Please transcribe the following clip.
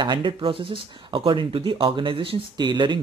Standard processes according to the organization's tailoring.